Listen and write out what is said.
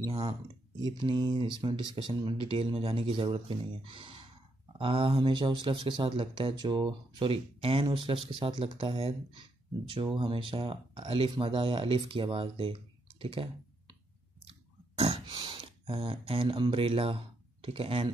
यहाँ इतनी इसमें डिस्कशन में डिटेल में जाने की ज़रूरत भी नहीं है। आ हमेशा उस लफ्ज़ के साथ लगता है जो, सॉरी, एन उस लफ्ज़ के साथ लगता है जो हमेशा अलिफ मदा या अलिफ की आवाज़ दे, ठीक है। एन अम्ब्रेला, ठीक है, एन।